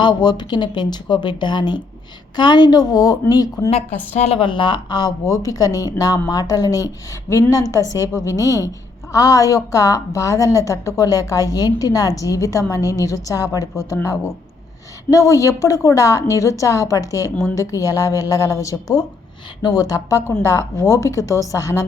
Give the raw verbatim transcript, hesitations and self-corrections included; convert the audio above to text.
ఆ ఓపికను పెంచుకో బిడ్డ అని. కానీ నువ్వు నీకున్న కష్టాల వల్ల ఆ ఓపికని, నా మాటలని విన్నంతసేపు విని ఆ యొక్క బాధల్ని తట్టుకోలేక ఏంటి నా జీవితం అని నిరుత్సాహపడిపోతున్నావు. నువ్వు ఎప్పుడు కూడా నిరుత్సాహపడితే ముందుకు ఎలా వెళ్ళగలవు చెప్పు? నువ్వు తప్పకుండా ఓపికతో సహనం.